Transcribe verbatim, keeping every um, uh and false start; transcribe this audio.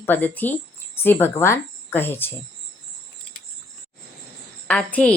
પદથી શ્રી ભગવાન કહે છે. આથી.